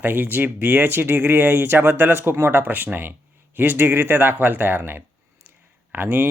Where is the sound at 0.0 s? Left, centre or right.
Right.